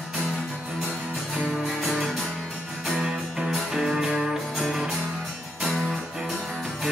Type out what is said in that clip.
(no speech)